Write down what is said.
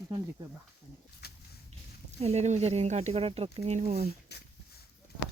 എല്ലാവരും വിചാരിക്കും കാട്ടിക്കൂടെ ട്രക്കിങ്ങിന് പോകുന്നു.